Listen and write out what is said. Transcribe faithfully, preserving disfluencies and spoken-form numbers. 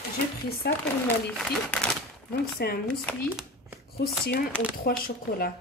J'ai pris ça pour moi les filles. Donc c'est un muesli croustillant aux trois chocolats.